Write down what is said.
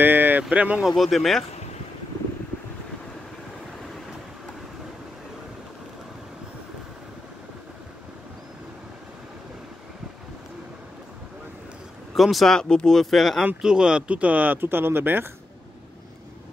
C'est vraiment au bord de mer. Comme ça, vous pouvez faire un tour tout à long de mer.